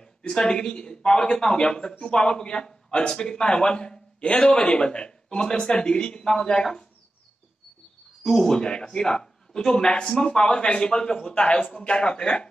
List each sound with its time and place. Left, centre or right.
0.3 s speech: left
8.2 s speech: centre